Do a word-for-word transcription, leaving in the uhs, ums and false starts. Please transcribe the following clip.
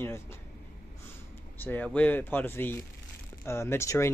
You know, so yeah, we're part of the uh, Mediterranean.